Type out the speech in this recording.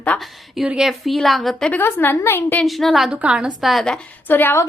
ಅಂತ ಇವ್ರಿಗೆ ಫೀಲ್ ಆಗುತ್ತೆ, because ನನ್ನ ಇಂಟೆನ್ಷನಲ್ ಅದು ಕಾಣಿಸ್ತಾ ಇದೆ. ಸೊ ಯಾವಾಗಲೂ.